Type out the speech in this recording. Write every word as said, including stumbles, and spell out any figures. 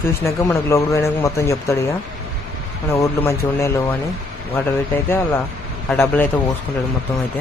చూసినాక మనకు లోపల పోయినాక మొత్తం చెప్తాడు ఇక మన ఓడ్లు మంచిగా ఉన్నాయో లేవో అని. వాటర్ పెట్టి అయితే అలా ఆ డబ్బులు అయితే పోసుకుంటాడు మొత్తం అయితే.